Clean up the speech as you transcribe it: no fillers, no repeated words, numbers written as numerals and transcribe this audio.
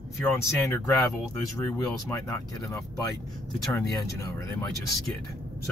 If you're on sand or gravel, those rear wheels might not get enough bite to turn the engine over. They might just skid.